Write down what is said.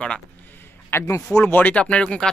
করা, একদম ফুল বডিতে আপনার এরকম কাজ।